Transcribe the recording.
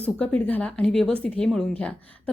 सुकं पीठ घाला आणि व्यवस्थित हे मळून घ्या. तर